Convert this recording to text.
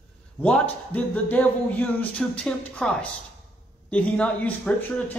What did the devil use to tempt Christ? Did he not use Scripture to tempt?